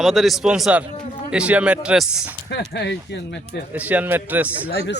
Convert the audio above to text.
আমাদের sponsor Asia mattress, Asian mattress.